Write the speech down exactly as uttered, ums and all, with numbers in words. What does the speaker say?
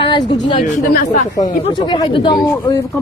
Jest godzina siedemnasta i potrzebuję jechać do domu. y,